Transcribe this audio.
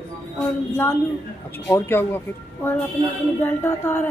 और लालू। अच्छा, और क्या हुआ फिर? और अपने अपने बेल्ट उतारे।